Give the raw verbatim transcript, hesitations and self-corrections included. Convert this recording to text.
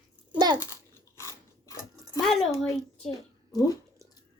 দেখ, ভালো হয়েছে। হুম।